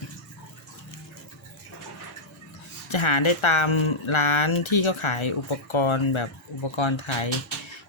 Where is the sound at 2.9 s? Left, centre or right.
Left.